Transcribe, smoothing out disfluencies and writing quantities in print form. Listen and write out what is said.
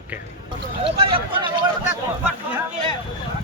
Okay.